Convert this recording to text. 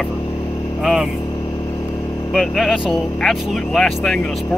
But that's the absolute last thing that a sport